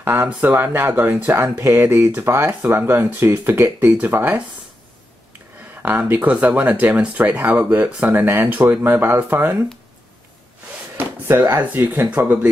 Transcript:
So I'm now going to unpair the device, so I'm going to forget the device, because I want to demonstrate how it works on an Android mobile phone. So as you can probably